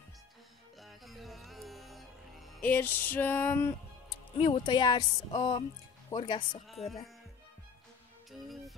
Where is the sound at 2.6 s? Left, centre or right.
Centre.